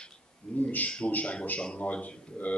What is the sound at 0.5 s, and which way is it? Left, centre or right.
Speech, left.